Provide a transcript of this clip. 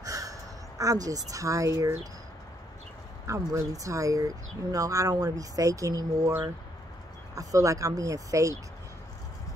I'm just tired. I'm really tired. You know, I don't want to be fake anymore. I feel like I'm being fake.